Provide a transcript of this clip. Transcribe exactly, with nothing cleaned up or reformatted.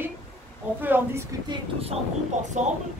On peut en discuter tous en groupe ensemble.